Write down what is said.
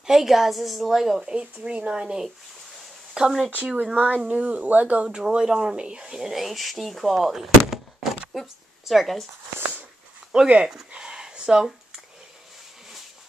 Hey guys, this is Lego 8398 coming at you with my new Lego Droid Army in HD quality. Oops, sorry guys. Okay, so